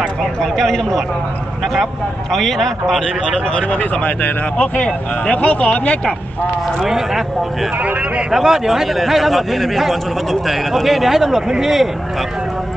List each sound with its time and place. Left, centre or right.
0.4 s speech: centre
2.3 s a man's voice: centre
3.6 s speech: left
4.8 s speech: left
6.8 s speech: centre
8.3 s a man's voice: centre